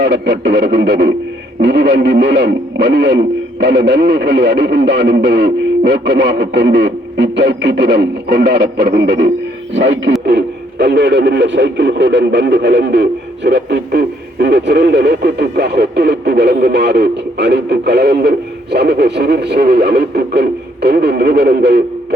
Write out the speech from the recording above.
கொண்டாடப்பட்டு வருகின்றது. மிதிவண்டி மூலம் மனிதன் பல நன்மைகளை அடைகின்றான் என்பதை நோக்கமாக கொண்டு இச்சைக்கிள் தினம் கொண்டாடப்படுகின்றது. சைக்கிள் தங்களிடமுள்ள சைக்கிள்களுடன் வந்து கலந்து சிறப்பித்து இந்த சிறந்த நோக்கத்திற்காக ஒத்துழைப்பு வழங்குமாறு அனைத்து கழகங்கள், சமூக சிவில் சேவை அமைப்புகள், தொண்டு நிறுவனங்கள்.